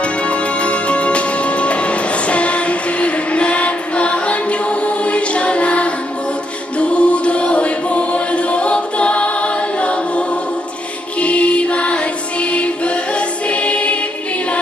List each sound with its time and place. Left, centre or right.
0.0 s music: left
6.8 s chant: left
11.1 s music: left